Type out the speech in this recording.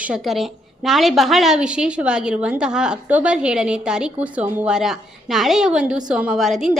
ವೀಕ್ಷಕರೇ, ನಾಳೆ ಬಹಳ ವಿಶೇಷವಾಗಿರುವಂತಹ ಅಕ್ಟೋಬರ್ 7ನೇ ತಾರೀಕು ಸೋಮವಾರ. ನಾಳೆಯ ಒಂದು ಸೋಮವಾರದಿಂದ.